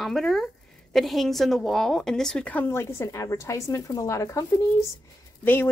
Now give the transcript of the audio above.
That hangs on the wall, and this would come like as an advertisement from a lot of companies. They would